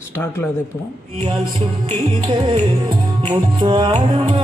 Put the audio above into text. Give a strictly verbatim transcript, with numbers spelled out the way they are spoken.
ஸ்டாக்கில் அது இப்போ. ಸುಟ್ಟಿದೆ ಮುತ್ತಾಡುವ.